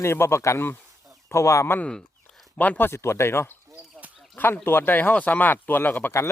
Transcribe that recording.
นี่บ่ประกัน เพราะว่ามันบ่ทันพอสิตรวจได้เนาะ ขั้นตรวจได้เฮาสามารถตรวจแล้วก็ประกัน